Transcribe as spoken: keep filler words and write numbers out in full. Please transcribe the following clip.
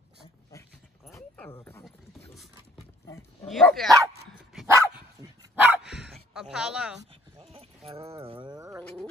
You got Apollo.